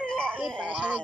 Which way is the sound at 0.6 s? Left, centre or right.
Right.